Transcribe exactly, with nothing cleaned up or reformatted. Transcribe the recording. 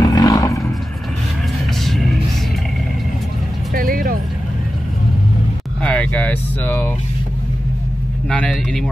Jeez. Peligro. All right, guys, so not any more.